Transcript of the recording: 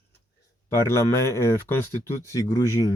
W konstytucji